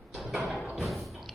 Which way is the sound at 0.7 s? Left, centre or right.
Centre.